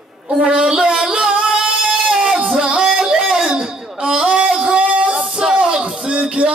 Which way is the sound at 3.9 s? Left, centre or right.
Right.